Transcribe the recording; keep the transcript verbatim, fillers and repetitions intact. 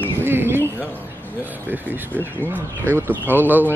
Yeah, yeah. Spiffy, spiffy. Okay, with the polo.